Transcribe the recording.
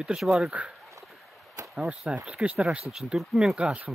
Бид нар ч баг ямар ч сан application аар харсан чинь 4000 алхам.